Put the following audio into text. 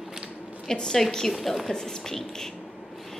It's so cute though because it's pink.